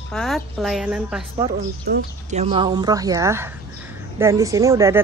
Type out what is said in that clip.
Tempat pelayanan paspor untuk jamaah umroh ya. Dan di sini udah ada